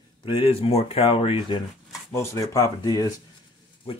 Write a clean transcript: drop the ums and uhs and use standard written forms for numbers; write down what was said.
But it is more calories than most of their Papadias, which